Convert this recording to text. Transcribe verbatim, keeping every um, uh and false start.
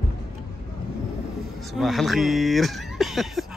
صباح الخير.